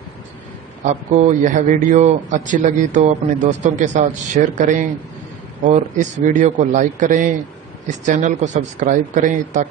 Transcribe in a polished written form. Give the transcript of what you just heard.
आपको यह वीडियो अच्छी लगी तो अपने दोस्तों के साथ शेयर करें और इस वीडियो को लाइक करें, इस चैनल को सब्सक्राइब करें।